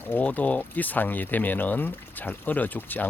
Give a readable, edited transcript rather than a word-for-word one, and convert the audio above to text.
5도 이상이 되면은 잘 얼어 죽지 않고.